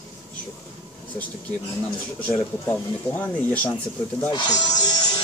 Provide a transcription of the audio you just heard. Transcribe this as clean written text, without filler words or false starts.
Що все ж таки нам жереб попав непоганий, є шанси пройти далі.